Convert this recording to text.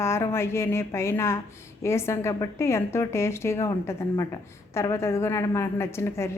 కారం అయ్యేనే పైన వేసాం కాబట్టి ఎంతో టేస్టీగా ఉంటుంది అనమాట. తర్వాత అదిగోనాడు మనకు నచ్చిన కర్రీ.